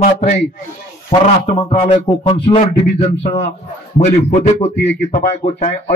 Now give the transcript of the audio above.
मात्रै परराष्ट्र मन्त्रालयको कन्सुलर डिभिजनसँग मैले सोधेको थिएँ कि तपाईँको चाहिँ।